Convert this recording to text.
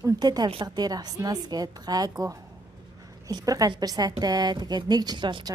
Үнэтэй тавилга дээр авснаас гээд гайгүй. Хэлбэр галбир сайтай. Тэгээд нэг жил болж.